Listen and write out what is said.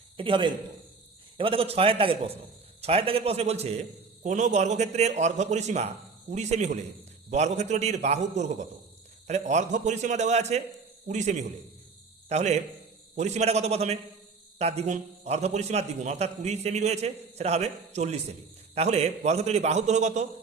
এটি হবে এর উত্তর। এবার দেখো ছয়ের দাগের প্রশ্ন। ছয়ের দাগের প্রশ্নে বলছে, কোনো বর্গক্ষেত্রের অর্ধ পরিসীমা 20 সেমি হলে বর্গক্ষেত্রটির বাহুর দৈর্ঘ্য কত? তাহলে অর্ধ পরিসীমা দেওয়া আছে 20 সেমি হলে, তাহলে পরিসীমাটা কত প্রথমে? তার দ্বিগুণ, অর্ধ পরিসীমার দ্বিগুণ, অর্থাৎ 20 সেমি রয়েছে, সেটা হবে 40 সেমি। তাহলে বর্গক্ষেত্রটির বাহুর দৈর্ঘ্য কত?